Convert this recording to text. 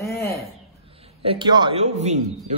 É. É que, ó, eu vim, eu